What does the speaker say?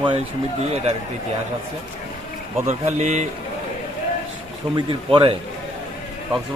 সমিতি, এটার একটি ইতিহাস আছে। বদরখালী সমিতির পরে।